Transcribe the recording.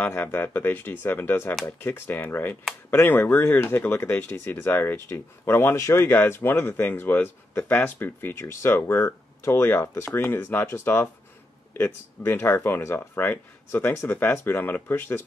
Not have that, but the HD7 does have that kickstand, right? But anyway, we're here to take a look at the HTC Desire HD. What I want to show you guys, one of the things was the fastboot feature. So we're totally off. The screen is not just off, it's the entire phone is off, right? So thanks to the fastboot, I'm going to push this